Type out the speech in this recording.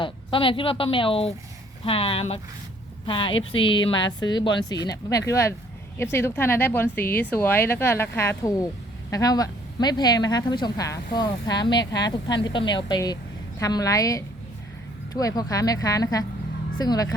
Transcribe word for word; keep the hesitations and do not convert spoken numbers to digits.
ป้าแมวคิดว่าป้าแมวพามา พา FC มาซื้อบอนสีเนี่ยป้าแมวคิดว่า FC ทุกท่านนะได้บอนสีสวยแล้วก็ราคาถูกนะคะว่าไม่แพงนะคะท่านผู้ชมค่ะพ่อค้าแม่ค้าทุกท่านที่ป้าแมวไปทำไลฟ์ ช่วยพ่อค้าแม่ค้านะคะ ซึ่งราคา